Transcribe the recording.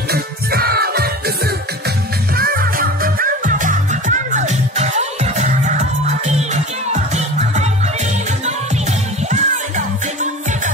スターバックス。